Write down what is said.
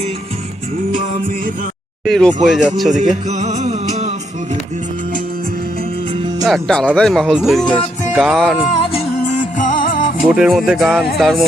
এই রোপ হয়ে যাচ্ছে ওদিকে। একটা আলাদাই মাহল তৈরি হয়েছে। গান, বোটের মধ্যে গান, তার।